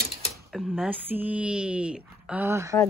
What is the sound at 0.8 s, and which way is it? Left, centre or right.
Speech, right.